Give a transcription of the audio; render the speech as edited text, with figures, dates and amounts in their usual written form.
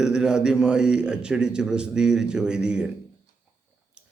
ആദ്യമായി അച്ചടിച്ച് പ്രസിദ്ധീകരിച്ച വൈദികൻ.